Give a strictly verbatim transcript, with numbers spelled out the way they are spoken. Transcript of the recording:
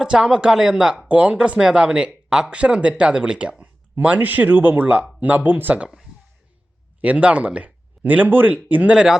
ചാമക്കാല എന്ന കോൺഗ്രസ് നേതാവിനെ അക്ഷരം തെറ്റാതെ വിളിക്കാം മനുഷ്യരൂപമുള്ള നപുംസകം. എന്താണെന്നല്ലേ? നിലമ്പൂരിൽ ഇന്നലെ രാത്രി.